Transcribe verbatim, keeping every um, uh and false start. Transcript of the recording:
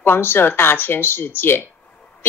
光摄大千世界。